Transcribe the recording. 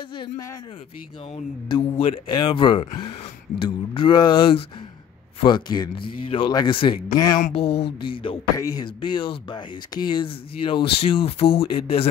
Doesn't matter if he gonna do whatever, do drugs, fucking, you know, like I said, gamble, you know, pay his bills, buy his kids, you know, shoe, food. It doesn't.